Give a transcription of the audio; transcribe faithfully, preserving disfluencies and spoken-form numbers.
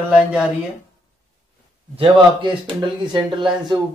Line जा रही है। जब आपके स्पिंडल की सेंटर लाइन से ऊपर।